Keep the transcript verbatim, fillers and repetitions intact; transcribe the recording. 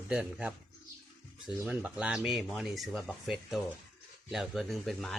เดิลครับ ซื้อมันบักลาเม่หมอนี่ซื้อว่าบักเฟตโต แล้วตัวหนึ่งเป็นหมา